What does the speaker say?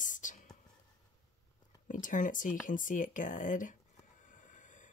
Let me turn it so you can see it good.